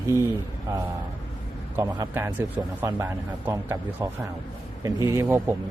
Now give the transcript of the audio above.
ที่ กองบังคับการสืบสวนนครบาลนะครับกองกำกับวิเคราะห์ข่าว เป็นที่ที่พวกผม